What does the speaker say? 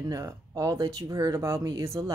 And all that you've heard about me is a lie.